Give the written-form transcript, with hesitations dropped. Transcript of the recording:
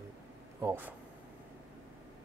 Off.